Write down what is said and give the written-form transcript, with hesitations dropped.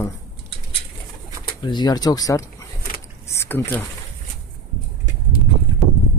Rüzgar çok sert. Sıkıntı.